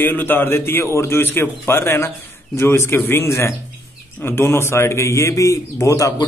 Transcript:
तेल उतार देती है। और जो इसके पर है ना, जो इसके विंग्स हैं दोनों साइड के, ये भी बहुत आपको।